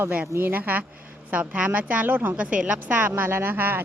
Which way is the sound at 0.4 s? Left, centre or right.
Right.